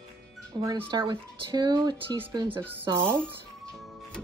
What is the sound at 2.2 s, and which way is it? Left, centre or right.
Speech, centre.